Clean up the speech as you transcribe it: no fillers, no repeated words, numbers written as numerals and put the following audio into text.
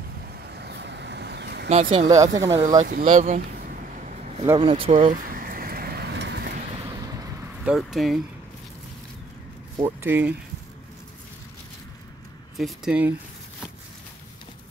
9, 10, 11. I think I'm at like 11. 11 or 12. 13. 14. 15.